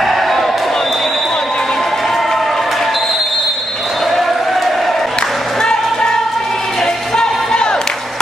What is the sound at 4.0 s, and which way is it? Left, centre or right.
Basketball bounce, centre.